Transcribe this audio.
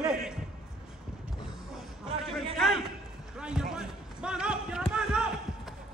Man up, get a man up!